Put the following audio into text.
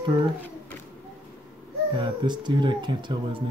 Got this dude, I can't tell what his name.